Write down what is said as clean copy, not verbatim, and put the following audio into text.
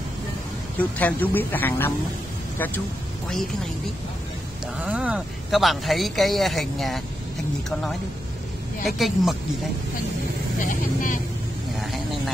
Chú, theo chú biết là hàng năm cho chú quay cái này đi. Đó, các bạn thấy cái hình gì con nói đi. Dạ. Cái mực gì đây? Hình vẽ henna. Dạ, henna.